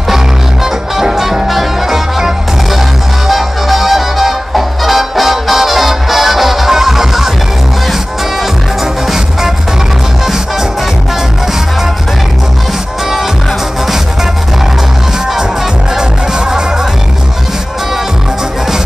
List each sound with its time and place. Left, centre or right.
0.7 s music: centre
9.0 s music: centre
16.0 s music: centre